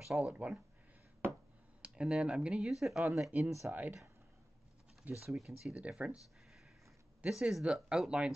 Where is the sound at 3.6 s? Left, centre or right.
Right.